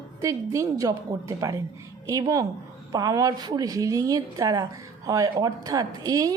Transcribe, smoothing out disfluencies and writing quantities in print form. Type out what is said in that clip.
প্রত্যেক দিন জপ করতে পারেন এবং পাওয়ারফুল হিলিংয়ের দ্বারা হয়। অর্থাৎ এই।